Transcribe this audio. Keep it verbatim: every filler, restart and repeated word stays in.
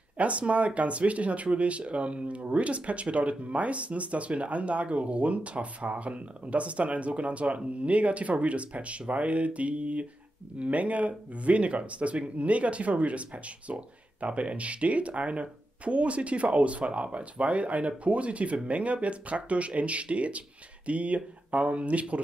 Erstmal ganz wichtig natürlich, ähm, Redispatch bedeutet meistens, dass wir eine Anlage runterfahren und das ist dann ein sogenannter negativer Redispatch, weil die Menge weniger ist. Deswegen negativer Redispatch. So, dabei entsteht eine positive Ausfallarbeit, weil eine positive Menge jetzt praktisch entsteht, die ähm, nicht produziert.